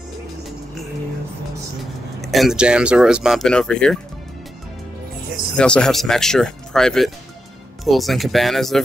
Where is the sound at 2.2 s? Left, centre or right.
Centre.